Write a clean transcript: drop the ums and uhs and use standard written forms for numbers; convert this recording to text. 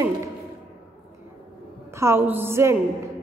Thousand.